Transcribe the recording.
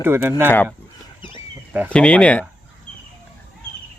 ตัวนั้นได้ ครับ แต่ ทีนี้เนี่ย